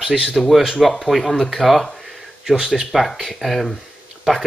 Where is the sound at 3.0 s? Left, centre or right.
Centre.